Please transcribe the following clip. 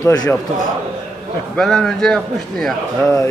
Röportaj yaptık. Benden önce yapmıştın ya. Ha.